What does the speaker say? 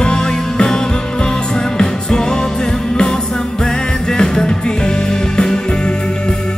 Moim nowym losem, złotym losem będzie ten film.